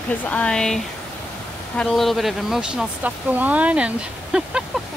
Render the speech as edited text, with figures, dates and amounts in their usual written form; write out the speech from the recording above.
Because I had a little bit of emotional stuff go on and